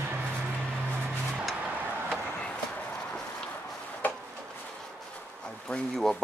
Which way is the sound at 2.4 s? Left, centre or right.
Centre.